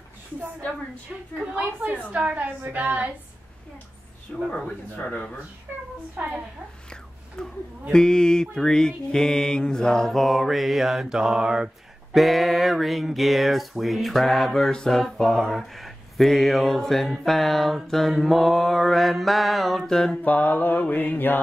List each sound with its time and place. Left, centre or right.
1.4 s a woman's voice: centre
4.5 s mantra: centre
5.7 s a woman's voice: right
7.4 s music: centre
12.1 s a sound: centre
19.8 s music: centre
20.2 s mantra: left